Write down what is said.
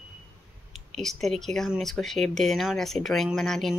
इस तरीके का हमने इसको शेप दे देना और ऐसे ड्राइंग बना लेनी।